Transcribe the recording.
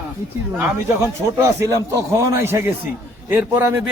আমি যখন ছোট আছিলাম তখন আইসা গেছি, এরপর আমি।